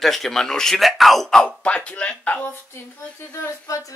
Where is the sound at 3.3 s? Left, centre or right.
Left.